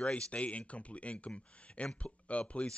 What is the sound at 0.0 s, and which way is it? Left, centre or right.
Speech, left.